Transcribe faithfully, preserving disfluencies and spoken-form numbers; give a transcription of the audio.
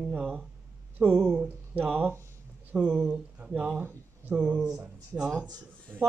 หนอ ถูกหนอ ถูกหนอ ถูกหนอ。